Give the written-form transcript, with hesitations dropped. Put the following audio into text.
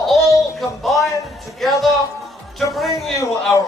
All combined together to bring you our